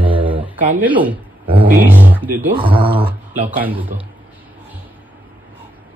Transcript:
कान ले लूं? प्लीज दे दो, लाओ कान दे दो।